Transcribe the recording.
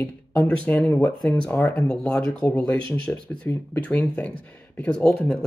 Understanding what things are and the logical relationships between things, because ultimately